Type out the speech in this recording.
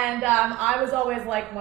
And I was always like one